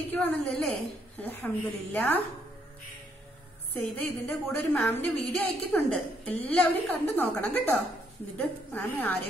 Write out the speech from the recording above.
ഇരിക്കുവാണല്ലോ അല്ലേ? അൽഹംദുലില്ലാ. സെയ്ത ഇതിന്റെ കൂടെ ഒരു മാമിന്റെ വീഡിയോ അയക്കുന്നുണ്ട്, എല്ലാവരും കണ്ടു നോക്കണം കേട്ടോ. എന്നിട്ട് മാമ ആരെ